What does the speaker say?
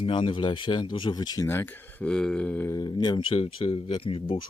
Zmiany w lesie, duży wycinek. Nie wiem, czy w jakimś buszu.